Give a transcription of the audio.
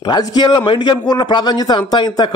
రాజకీయాల్లో మైండ్ గేమ్కు ఉన్న ప్రాధాన్యత అంతా ఇంత.